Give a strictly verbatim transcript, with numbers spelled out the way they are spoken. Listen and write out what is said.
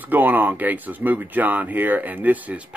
What's going on, gangsters? Movie John here, and this is